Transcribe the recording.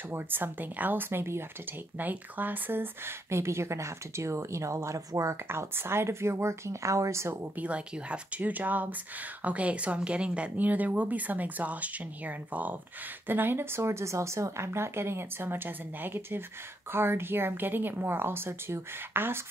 Towards something else. Maybe you have to take night classes. Maybe you're going to have to do, a lot of work outside of your working hours. So it will be like you have two jobs. Okay, so I'm getting that, there will be some exhaustion here involved. The Nine of Swords is also, I'm not getting it so much as a negative card here. I'm getting it more also to ask